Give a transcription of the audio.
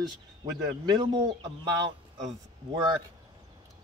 With the minimal amount of work.